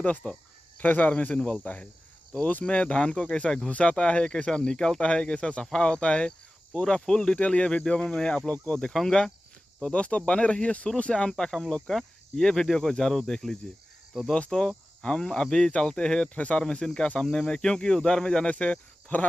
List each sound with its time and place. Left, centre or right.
0.2 s cricket: left
0.7 s cricket: left
3.4 s speech: centre
5.0 s cricket: left
8.0 s speech: centre
8.5 s cricket: left
8.8 s speech: centre
9.8 s cricket: left
11.0 s speech: centre